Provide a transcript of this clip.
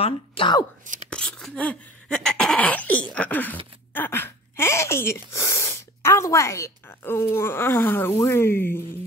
Go! Hey! Hey! Out of the way!